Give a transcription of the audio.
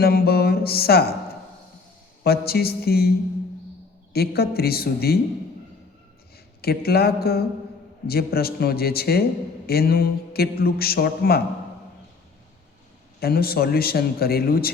Number 7, 25થી 31 સુધી કેટલાક જે પ્રશ્નો જે છે એનું કેટલુંક શોર્ટમાં એનું સોલ્યુશન કરેલું છે.